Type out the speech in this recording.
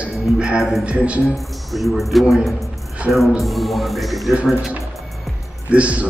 And you have intention, or you are doing films and you want to make a difference, this is a